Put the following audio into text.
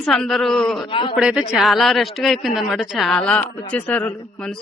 అందరూ ఇప్పుడైతే చాలా రెస్ట్ గా అయిపోయింది అనమాట. చాలా వచ్చేసారు మనుషులు.